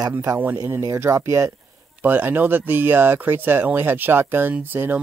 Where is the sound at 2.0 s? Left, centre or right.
Right.